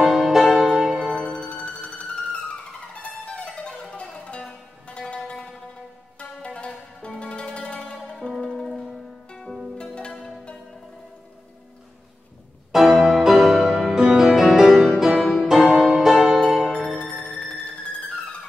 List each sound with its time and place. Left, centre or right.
0.0 s music: centre
1.1 s music: centre
5.2 s music: centre
7.8 s zither: centre
8.3 s music: centre
9.8 s pizzicato: centre
12.7 s music: centre
17.0 s music: centre